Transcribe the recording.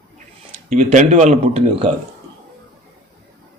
ఇవి తండ్రి వలన పుట్టినవి కాదు.